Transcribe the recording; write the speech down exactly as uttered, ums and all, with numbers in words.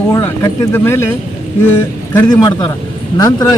ಕಟ್ಟಿದ ಮೇಲೆ ಈ ಖರೀದಿ ಮಾಡ್ತಾರೆ. ನಂತರ.